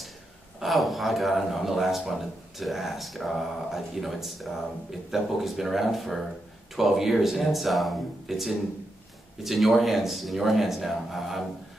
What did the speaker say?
Oh, my God, I don't know. I'm the last one to ask. You know, that book has been around for 12 years, and it's in your hands now.